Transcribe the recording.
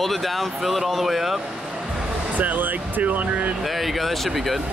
Hold it down, fill it all the way up. Is that like 200? There you go, that should be good.